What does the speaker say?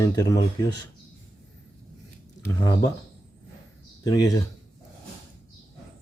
Yung thermal fuse. Ang haba. Ito na guys.